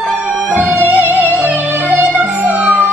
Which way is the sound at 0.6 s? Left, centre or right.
Right.